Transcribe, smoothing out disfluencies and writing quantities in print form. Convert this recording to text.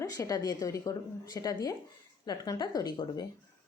সেটা দিয়ে তৈরি করবে, সেটা দিয়ে লটকনটা তৈরি করবে।